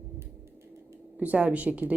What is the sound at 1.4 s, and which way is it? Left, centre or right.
Speech, right.